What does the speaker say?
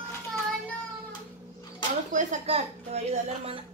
No los puedes sacar. Te va a ayudar la hermana.